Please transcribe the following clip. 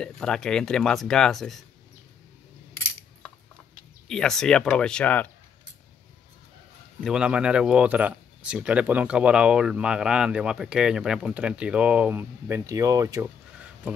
Para que entre más gases y así aprovechar de una manera u otra. Si usted le pone un carburador más grande o más pequeño, por ejemplo un 32, un 28, porque